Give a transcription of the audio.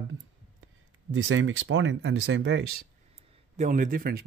The same exponent and the same base. The only difference